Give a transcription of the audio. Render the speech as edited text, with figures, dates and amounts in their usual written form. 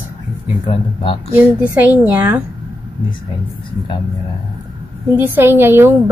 Yung front and back. Yung design niya. Design, yung camera. Yung design niya yung